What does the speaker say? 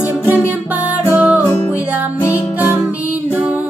Siempre mi amparo, cuida mi camino.